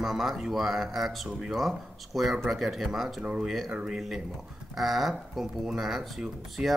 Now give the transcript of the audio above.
မှာ URLx ဆိုပြီးတော့ square bracket ထဲမှာကျွန်တော်တို့ရဲ့ array link ပေါ့။ App component CF.